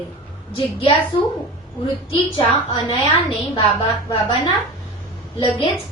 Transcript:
जिज्ञासू वृत्तीच्या अनयाने बाबांना लगेच.